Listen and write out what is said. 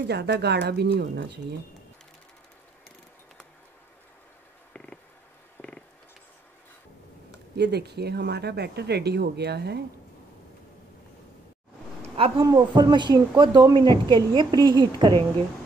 ज़्यादा गाढ़ा भी नहीं होना चाहिए। ये देखिए हमारा बैटर रेडी हो गया है। अब हम वोफल मशीन को 2 मिनट के लिए प्री हीट करेंगे।